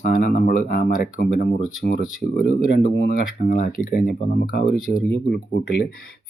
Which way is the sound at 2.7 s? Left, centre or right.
Left.